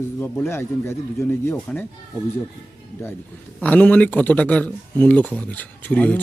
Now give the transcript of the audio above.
বলে একজন গেছে, দুজনে গিয়ে ওখানে অভিযোগ ডায়েরি করতে। আনুমানিক কত টাকার মূল্য খোয়া গেছে, চুরি হয়েছে?